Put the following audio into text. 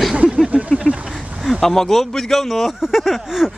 А могло бы быть говно.